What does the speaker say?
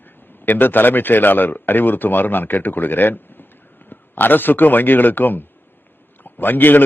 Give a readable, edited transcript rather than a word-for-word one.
என்று தலைமைச் செயலாளர் அறிவுறுத்துமாறு நான் கேட்டுக்கொள்கிறேன். அரசுக்கும் வங்கிகளுக்கும்.